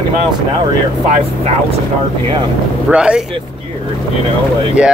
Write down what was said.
Miles an hour, you're at 5,000 RPM. Right? Fifth gear, you know, like. Yeah.